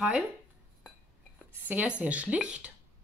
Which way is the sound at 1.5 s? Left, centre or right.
Right.